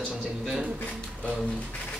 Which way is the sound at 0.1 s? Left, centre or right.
Centre.